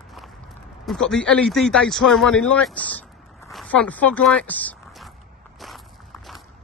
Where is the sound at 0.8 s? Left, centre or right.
Centre.